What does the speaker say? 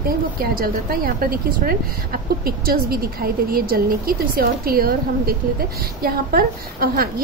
हैं वो क्या जल रहा था। यहाँ पर देखिए स्टूडेंट, आपको पिक्चर्स भी दिखाई दे रही है जलने की, तो इसे और क्लियर हम देख लेते हैं। यहाँ पर हाँ, ये।